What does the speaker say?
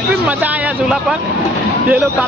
मजा आया झूला पर। ये लोग।